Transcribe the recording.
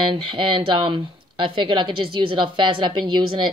And I figured I could just use it up fast, and I've been using it.